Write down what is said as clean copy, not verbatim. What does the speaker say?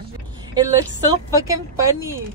It looks so fucking funny.